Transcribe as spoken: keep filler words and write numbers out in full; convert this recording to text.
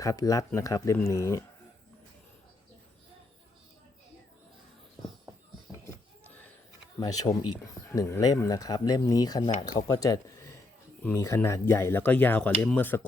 ทัดรัดนะครับ เล่มนี้ มาชมอีกหนึ่งเล่มนะครับ เล่มนี้ขนาดเขาก็จะ มีขนาดใหญ่แล้วก็ยาวกว่าเล่มเมื่อสัก